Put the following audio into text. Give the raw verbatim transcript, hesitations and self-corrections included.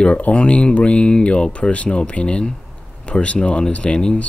You're only bringing your personal opinion, personal understandings.